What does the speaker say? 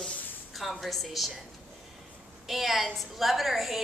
Conversation. And love it or hate